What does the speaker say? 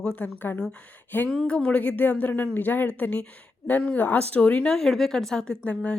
ತನಕನೂ ಹೆಂಗೆ ಮುಳುಗಿದ್ದೆ ಅಂದ್ರೆ ನಂಗೆ ನಿಜ ಹೇಳ್ತೇನೆ, ನನ್ಗೆ ಆ ಸ್ಟೋರಿನ ಹೇಳ್ಬೇಕು ಅನ್ಸಾಕ್ತಿತ್ತು ನಂಗೆ.